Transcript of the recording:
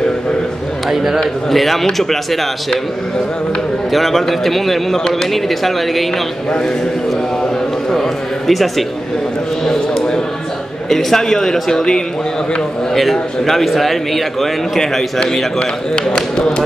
Le da mucho placer a Hashem. Te da una parte en este mundo y en el mundo por venir y te salva del Geinom. Dice así. El sabio de los Yehudim, el Rabbi Israel Meir Cohen. ¿Quién es Rabbi Israel Meir Cohen?